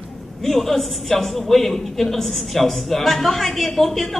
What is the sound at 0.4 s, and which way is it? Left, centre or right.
A man's voice, centre.